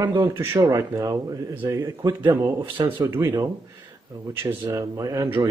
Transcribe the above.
I'm going to show right now is a quick demo of SensoDuino, which is my